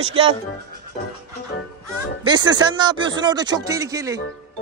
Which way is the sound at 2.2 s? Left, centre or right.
Centre.